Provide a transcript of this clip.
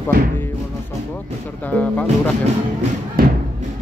Bupati Wonosobo beserta Pak Lurah ya.